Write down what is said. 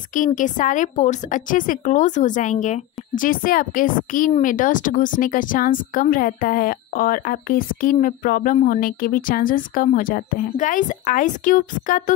Skin के सारे pores अच्छे से क्लोज हो जाएंगे, जिससे आपके स्किन में डस्ट घुसने का चांस कम रहता है और आपकी स्किन में प्रॉब्लम होने के भी चांसेस कम हो जाते हैं। Guys, ice cubes का तो